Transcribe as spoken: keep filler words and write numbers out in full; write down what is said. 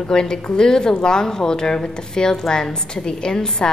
We're going to glue the long holder with the field lens to the inside.